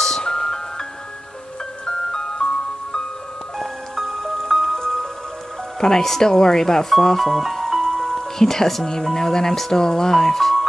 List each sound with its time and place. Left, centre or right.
0.0 s glockenspiel: left
1.9 s music: left
3.5 s music: centre
4.1 s music: centre
4.5 s music: centre
4.7 s music: centre
5.8 s speech: centre
7.8 s music: centre
8.8 s speech: centre